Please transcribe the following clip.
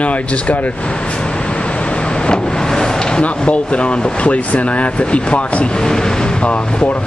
Now I just got it not bolted on, but placed in. I have to epoxy quarter.